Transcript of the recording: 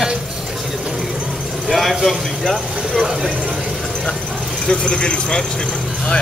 Ja, hij heeft wel gezien. Ja? Het is ook van de Willem Schuipenschipper.